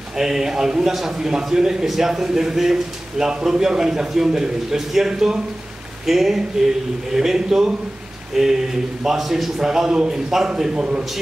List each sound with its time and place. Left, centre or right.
0.2 s speech: centre